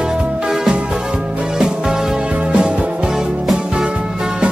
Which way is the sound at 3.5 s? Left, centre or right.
Right.